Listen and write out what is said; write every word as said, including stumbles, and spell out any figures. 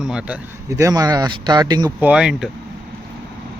అనమాట. ఇదే మన స్టార్టింగ్ పాయింట్.